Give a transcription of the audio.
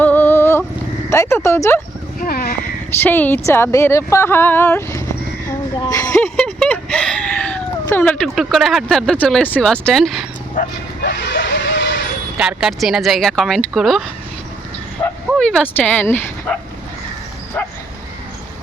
তাই তো তোজো, সেই চাঁদের পাহাড়। তোমরা টুকটুক করে হাঁটতে হাঁটতে চলে এসেছি বাস স্ট্যান্ড। কার কার চেনা জায়গা কমেন্ট করো। ওই বাস স্ট্যান্ড।